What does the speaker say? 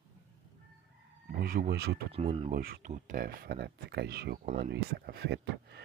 Bonjou, bonjou tout moun, bonjou tout fanatik AG yo, kòman nou ye, sa k ap fèt?